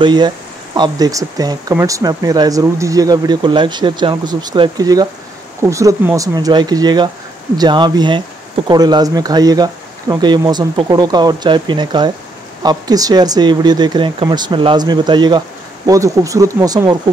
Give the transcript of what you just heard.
रही है, आप देख सकते हैं। कमेंट्स में अपनी राय ज़रूर दीजिएगा। वीडियो को like, share, channel को सब्सक्राइब कीजिएगा। खूबसूरत मौसम एंजॉय कीजिएगा। जहाँ भी हैं पकौड़े लाजमी खाइएगा, क्योंकि ये मौसम पकौड़ों का और चाय पीने का है। आप किस शहर से ये वीडियो देख रहे हैं कमेंट्स में लाजमी बताइएगा। बहुत ही खूबसूरत मौसम और।